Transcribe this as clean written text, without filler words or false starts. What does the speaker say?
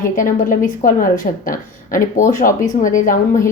त्या नंबरला miss call मारू शकता आणि पोस्ट ऑफिसमध्ये जाऊन महिला.